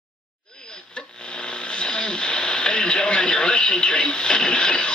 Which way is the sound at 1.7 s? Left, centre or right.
Left.